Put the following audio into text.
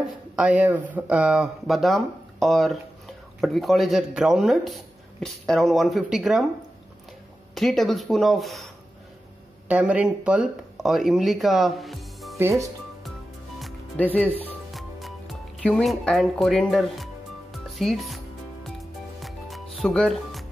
I have badam, or what we call it as groundnuts. It's around 150 gram. 3 tablespoons of tamarind pulp or imli ka paste. This is cumin and coriander seeds, sugar.